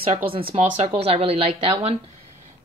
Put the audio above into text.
Circles and small circles. I really like that one.